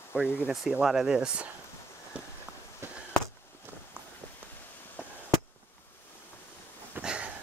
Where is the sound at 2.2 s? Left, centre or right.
Right.